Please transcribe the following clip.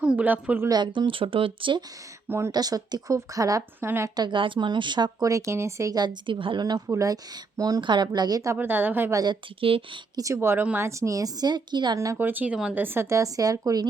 গোলাপ ফুলগুলো একদম ছোট হচ্ছে, মনটা সত্যি খুব খারাপ, কারণ একটা গাছ মানুষ শখ করে কেনে, সেই গাছ যদি ভালো না ফুল হয় মন খারাপ লাগে। তারপর দাদাভাই বাজার থেকে কিছু বড় মাছ নিয়ে এসছে। কি রান্না করেছি তোমাদের সাথে আর শেয়ার করিনি।